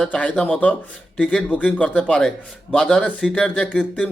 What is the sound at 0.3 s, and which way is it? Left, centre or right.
A man's voice, left.